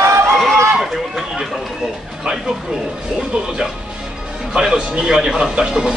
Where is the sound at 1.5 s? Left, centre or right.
Centre.